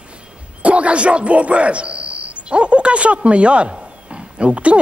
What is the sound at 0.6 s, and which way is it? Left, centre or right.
Speech, right.